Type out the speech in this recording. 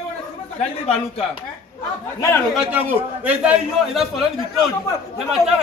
Kandi baluka. Ngai nalobaki yango, eza yo, eza Faloni Bitodi na matanga.